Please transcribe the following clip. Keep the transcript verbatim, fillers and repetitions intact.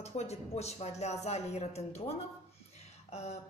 Подходит почва для азалий и рододендронов.